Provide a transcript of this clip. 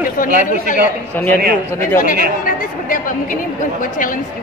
Sonia dulu kali ya. Sonia dulu, Sonia jawab. Sonia, kamu melihatnya seperti apa? Mungkin ini bukan buat challenge juga.